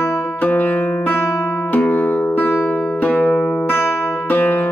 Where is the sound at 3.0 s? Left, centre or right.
Centre.